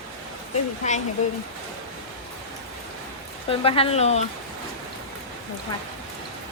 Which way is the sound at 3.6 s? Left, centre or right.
Centre.